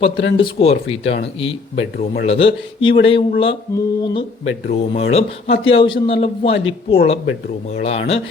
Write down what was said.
32 square ഫീറ്റാണ് ഈ bedroom ഉള്ളത്. ഇവിടെയുള്ള 3 ബെഡ്റൂമുകളും അത്യാവശ്യം നല്ല വലിപ്പമുള്ള ബെഡ്റൂമുകളാണ്.